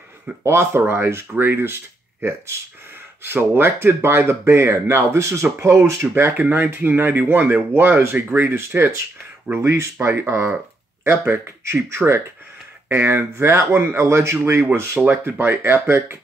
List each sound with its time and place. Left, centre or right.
0.4 s speech: right
6.3 s speech: right